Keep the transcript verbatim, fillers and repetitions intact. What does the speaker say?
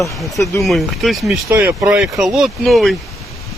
Це думаю, хтось мечтає про ехолот новий.